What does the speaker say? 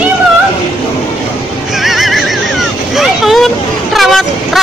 Oh, rawat.